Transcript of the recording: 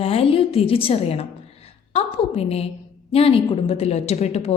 Value തിരിച്ചറിയണം. അപ്പോൾ പിന്നെ ഞാൻ ഈ കുടുംബത്തിൽ ഒറ്റപ്പെട്ടു.